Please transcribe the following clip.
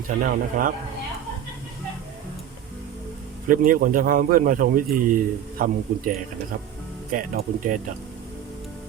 Channel นะครับ คลิปนี้ผมจะพาเพื่อนๆมาชมวิธีทำกุญแจกันนะครับ แกะดอกกุญแจจาก